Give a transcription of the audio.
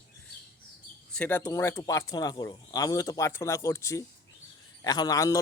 সেটা তোমরা একটু প্রার্থনা করো, আমিও তো প্রার্থনা করছি। এখন আন্দোলন।